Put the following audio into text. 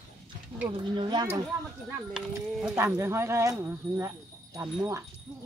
กูไปกินอยู่ย่างก่อน มากินน้ำเลย เขาตำจะห้อยแข้งนั่นแหละ ตำมั่ว